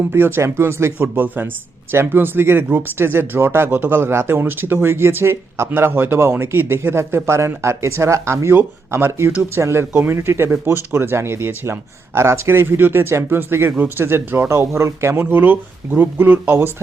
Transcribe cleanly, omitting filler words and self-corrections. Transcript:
প্রিয় champions league football fans, champions লিগের group স্টেজের ড্রটা গতকাল রাতে অনুষ্ঠিত হয়ে গিয়েছে। আপনারা হয়তোবা অনেকেই দেখে থাকতে পারেন, আর এছাড়া আমিও আমার ইউটিউব চ্যানেলের কমিউনিটি ট্যাবে পোস্ট করে জানিয়ে দিয়েছিলাম। আর আজকের এই ভিডিওতে চ্যাম্পিয়ন্স লিগের গ্রুপ স্টেজের ড্রটা ওভারঅল কেমন হলো, গ্রুপগুলোর অবস্থা।